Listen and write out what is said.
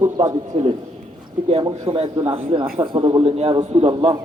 খুতবা দিচ্ছিলেন। ঠিক এমন সময় একজন আসলেন, আসার পরে বললেন, ইয়া রাসূলুল্লাহ।